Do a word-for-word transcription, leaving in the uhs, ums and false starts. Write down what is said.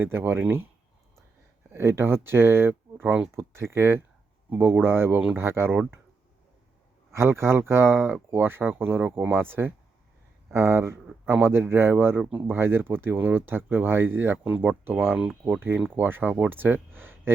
নিতে পারিনি। এটা হচ্ছে রংপুর থেকে বগুড়া এবং ঢাকা রোড। হালকা হালকা কুয়াশা কোনো রকম আছে। আর আমাদের ড্রাইভার ভাইদের প্রতি অনুরোধ থাকবে ভাই, যে এখন বর্তমান কঠিন কুয়াশা পড়ছে।